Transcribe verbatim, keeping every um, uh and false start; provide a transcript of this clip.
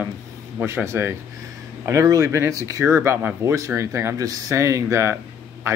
What should I say? I've never really been insecure about my voice or anything. I'm just saying that I